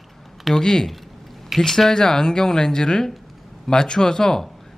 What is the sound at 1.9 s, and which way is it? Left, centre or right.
Speech, left.